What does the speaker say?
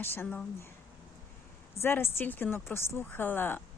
Шановні, зараз тільки но прослухала.